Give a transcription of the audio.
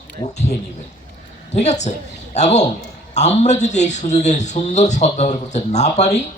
উঠিয়ে নেবেন, ঠিক আছে? এবং আমরা যদি এই সুযোগের সুন্দর সদ্ব্যবহার করতে না পারি।